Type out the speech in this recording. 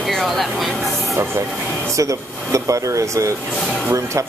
All at once. Okay. So the butter is at room temperature?